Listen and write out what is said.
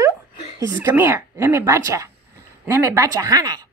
He says, come here, let me bite you. Let me bite you, honey.